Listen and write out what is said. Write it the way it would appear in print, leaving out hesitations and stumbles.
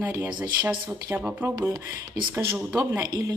Резать. Сейчас вот я попробую и скажу, удобно или